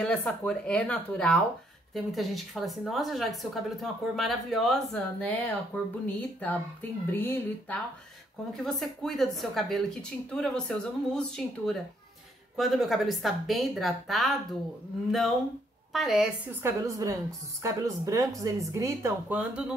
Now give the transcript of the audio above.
Essa cor é natural. Tem muita gente que fala assim, nossa, Jaque, seu cabelo tem uma cor maravilhosa, né? Uma cor bonita, tem brilho e tal. Como que você cuida do seu cabelo? Que tintura você usa? Eu não uso tintura. Quando meu cabelo está bem hidratado, não parece os cabelos brancos. Os cabelos brancos, eles gritam quando não